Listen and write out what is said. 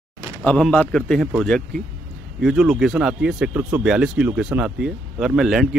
अब हम बात करते हैं प्रोजेक्ट की। ये जो लोकेशन आती है सेक्टर 142 की लोकेशन आती है। अगर मैं लैंड की